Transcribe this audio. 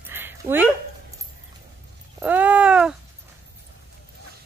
อุ๊ย เออ